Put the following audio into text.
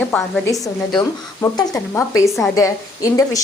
பார்வதி சொன்னதும், முட்டாள்தனமா பேசாத, இந்த